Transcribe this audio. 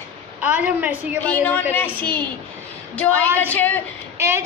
आज हम मेसी के बारे में मेसी जो एक अच्छे।